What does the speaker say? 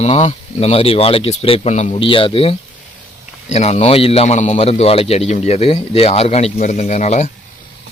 இந்த மாதிரி வாழைக்கு ஸ்ப்ரே பண்ண முடியாது. ஏன்னா நோய் இல்லாமல் நம்ம மருந்து வாழைக்கு அடிக்க முடியாது. இதே ஆர்கானிக் மருந்துங்கிறதுனால.